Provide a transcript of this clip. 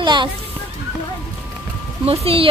Palace Museum.